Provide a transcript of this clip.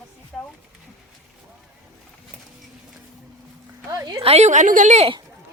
Ay, yung ano gali?